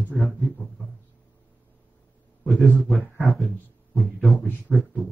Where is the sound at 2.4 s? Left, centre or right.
Centre.